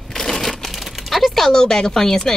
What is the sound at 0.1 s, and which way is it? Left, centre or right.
Crumpling, centre.